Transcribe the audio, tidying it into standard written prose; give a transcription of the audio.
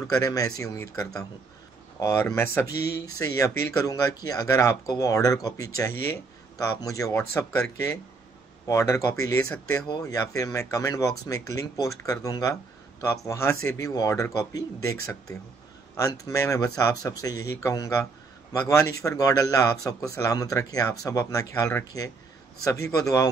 करें, मैं ऐसी उम्मीद करता हूँ। और मैं सभी से ये अपील करूँगा कि अगर आपको वो ऑर्डर कॉपी चाहिए तो आप मुझे व्हाट्सअप करके वो ऑर्डर कॉपी ले सकते हो, या फिर मैं कमेंट बॉक्स में एक लिंक पोस्ट कर दूँगा तो आप वहाँ से भी वो ऑर्डर कॉपी देख सकते हो। अंत में मैं बस आप सबसे यही कहूँगा, भगवान ईश्वर गॉड अल्लाह आप सबको सलामत रखे, आप सब अपना ख्याल रखें, सभी को दुआओं।